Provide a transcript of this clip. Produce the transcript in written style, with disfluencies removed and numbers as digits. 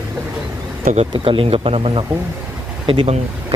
Taga-Kalinga pa naman ako. Pwede bang